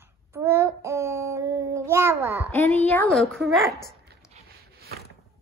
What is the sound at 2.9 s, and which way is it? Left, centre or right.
Speech, centre.